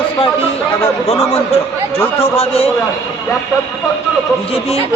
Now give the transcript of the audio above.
Party এবং গণমঞ্চ যৌথভাবে বিজেপির।